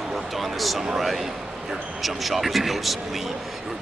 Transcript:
Worked on this summer, your jump shot was noticeably, you were